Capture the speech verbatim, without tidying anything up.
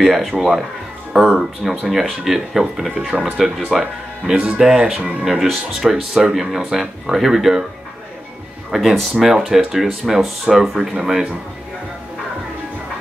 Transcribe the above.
Actual like herbs, you know what I'm saying? You actually get health benefits from instead of just like Missus Dash and, you know, just straight sodium, you know what I'm saying? All right, here we go. Again, smell test, dude. It smells so freaking amazing.